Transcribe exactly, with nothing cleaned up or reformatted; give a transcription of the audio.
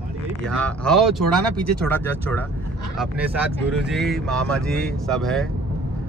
यहाँ हो छोड़ा ना, पीछे छोड़ा, जस्ट छोड़ा. अपने साथ गुरुजी, मामा जी सब है.